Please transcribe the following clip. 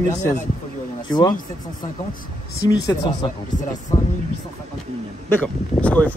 2016. Tu vois? 6750. 6750. C'est la 5851e. D'accord. Parce qu'il faut